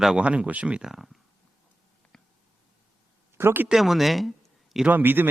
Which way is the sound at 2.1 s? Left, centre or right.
Centre.